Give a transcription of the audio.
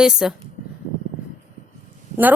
Леся.